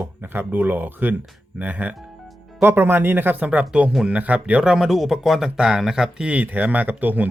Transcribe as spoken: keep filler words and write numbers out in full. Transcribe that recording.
นะครับดูหล่อขึ้นนะฮะ ก็ประมาณนี้นะครับสำหรับตัวหุ่นนะครับ เดี๋ยวเรามาดูอุปกรณ์ต่างๆนะครับที่แถมมากับตัวหุ่น